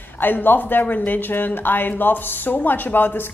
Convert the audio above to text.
I love their religion. I love so much about this